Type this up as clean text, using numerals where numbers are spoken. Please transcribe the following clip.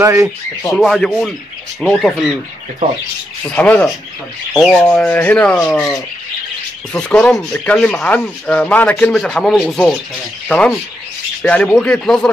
إيه؟ كل واحد يقول نقطة في اتفضل. أستاذ حمادة، هو هنا أستاذ كرم اتكلم عن معنى كلمة الحمام الغزار. تمام. يعني بوجهه نظرك.